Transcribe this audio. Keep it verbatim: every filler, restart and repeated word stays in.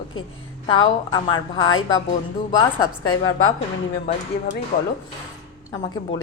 ওকে, তাও আমার ভাই বা বন্ধু বা সাবস্ক্রাইবার বা ফ্যামিলি মেম্বার যেভাবেই বলো আমাকে বলে।